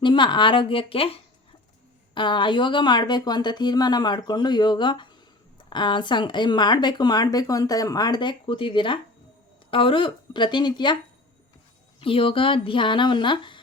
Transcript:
ನಿಮ್ಮ ಆರೋಗ್ಯಕ್ಕೆ ಯೋಗ ಮಾಡಬೇಕು ಅಂತ ತೀರ್ಮಾನ ಮಾಡಿಕೊಂಡು ಯೋಗ ಮಾಡಬೇಕು ಮಾಡಬೇಕು ಅಂತ ಮಾಡದೆ ಕೂತಿದ್ದೀರ, ಅವರು ಪ್ರತಿನಿತ್ಯ ಯೋಗ ಧ್ಯಾನವನ್ನು.